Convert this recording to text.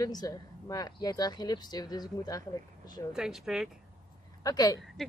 Gunstig. Maar jij draagt geen lipstift, dus ik moet eigenlijk zo doen. Thanks, pik. Oké. Ik